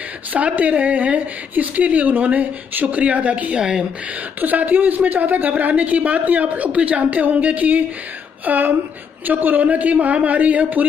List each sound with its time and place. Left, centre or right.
0.3 s speech: right